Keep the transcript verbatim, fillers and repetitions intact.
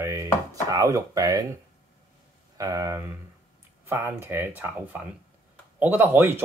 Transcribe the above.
炒肉餅、誒、番茄炒粉，我覺得可以。